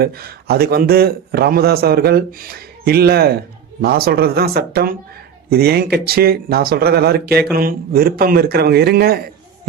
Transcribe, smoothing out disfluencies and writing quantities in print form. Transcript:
அதுக்கு வந்து ராமதாஸ் அவர்கள் இல்லை, நான் சொல்கிறது தான் சட்டம், இது ஏன் கட்சி, நான் சொல்கிறத எல்லாரும் கேட்கணும், விருப்பம் இருக்கிறவங்க இருங்க,